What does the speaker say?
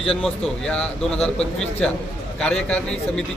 जन्मोत्सव या 2025च्या कार्यकारिणी समिती.